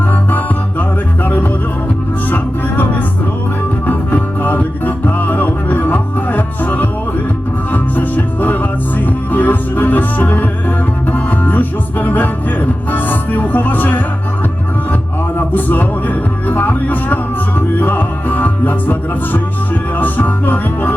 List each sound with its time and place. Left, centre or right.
0.3 s music: left
3.8 s music: left
15.4 s music: left